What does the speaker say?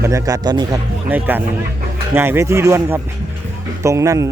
บรรยากาศตอนนี้ครับในการ ย้ายเวทีด่วนครับ ตรงนั้น